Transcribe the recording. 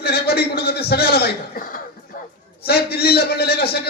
Recording कुठे जाते सगळ्याला माहित आहे. साहेब, दिल्लीला बनलेले एका.